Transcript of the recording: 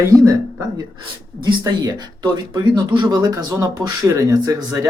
Так, дістає, то відповідно дуже велика зона поширення цих зарядів.